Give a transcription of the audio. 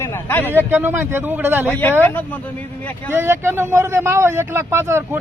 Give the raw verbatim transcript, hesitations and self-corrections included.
काय ते एक्क्याण्णव म्हणते, उघडे झाले इथं. एक्क्याण्णवच म्हणतो मी मी. ते एक्क्याण्णव मरू दे मावा, एक लाख पाच हजार.